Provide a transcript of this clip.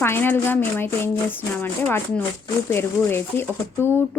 ఫైనల్గా మేమైతే ఏం చేస్తున్నామంటే వాటిని ఉప్పు పెరుగు వేసి ఒక 2 to